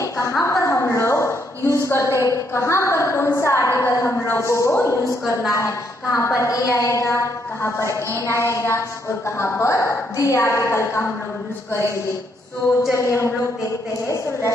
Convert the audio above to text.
कहाँ पर हम लोग यूज करते हैं, कहाँ पर कौन सा आर्टिकल हम लोगों को यूज करना है, कहाँ पर ए आएगा, कहाँ पर एन आएगा और कहाँ पर the article का हम लोग यूज करेंगे। सो चलिए हम लोग देखते हैं। सो।